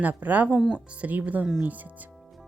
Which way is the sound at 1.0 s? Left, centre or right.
Right.